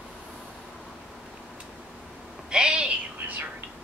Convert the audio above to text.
Hey, lizard.